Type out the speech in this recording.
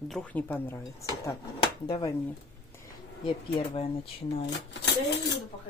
Вдруг не понравится. Так, давай мне. Я первая начинаю. Да я не буду пока.